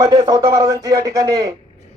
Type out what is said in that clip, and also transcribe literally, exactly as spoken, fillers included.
मध्ये सौता महाराजांची या ठिकाणी.